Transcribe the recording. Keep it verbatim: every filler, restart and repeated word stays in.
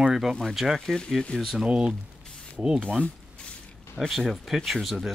Worry about my jacket. It is an old, old one. I actually have pictures of this.